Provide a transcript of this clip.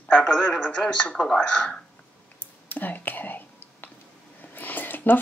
But they lived a very simple life. Okay.